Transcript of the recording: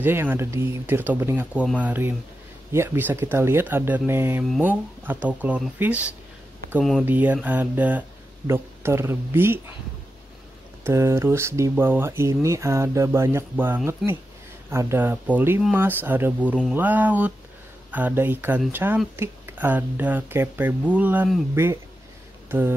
Yang ada di Tirto Bening Aquamarine. Ya, bisa kita lihat ada Nemo atau clownfish, kemudian ada Dr. B. Terus di bawah ini ada banyak banget nih. Ada polimas, ada burung laut, ada ikan cantik, ada kepe bulan B.